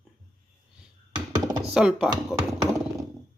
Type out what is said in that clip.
ಸ್ವಲ್ಪ ಹಾಕ್ಕೋಬೇಕು.